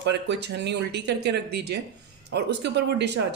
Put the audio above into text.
पर कोई छन्नी उल्टी करके रख दीजिए और उसके ऊपर वो डिश आ।